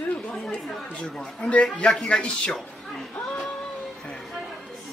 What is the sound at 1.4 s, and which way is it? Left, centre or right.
Speech, left.